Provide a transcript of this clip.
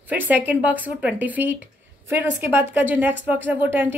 फिर second box वो 20 feet, फिर उसके बाद का जो नेक्स्ट बॉक्स है वो 20।